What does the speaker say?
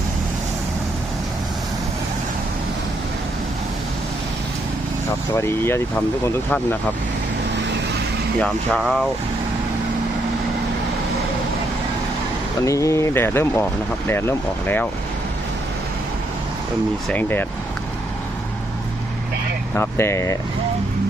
ครับสวัสดีญาติธรรมทุกคนทุกท่านนะครับ ยามเช้า ตอนนี้แดดเริ่มออกนะครับ แดดเริ่มออกแล้ว เริ่มมีแสงแดด นะครับแต่